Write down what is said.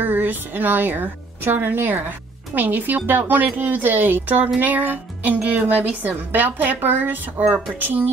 And all your giardiniera. I mean, if you don't want to do the giardiniera and do maybe some bell peppers or porcini.